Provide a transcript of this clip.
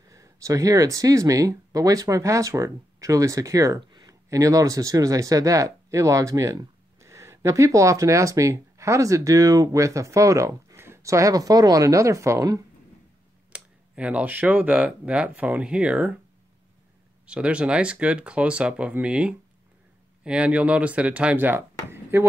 So here it sees me, but waits for my password. Truly secure. And you'll notice as soon as I said that, it logs me in. Now people often ask me, how does it do with a photo? So I have a photo on another phone, and I'll show that phone here. So there's a nice good close-up of me, and you'll notice that it times out. It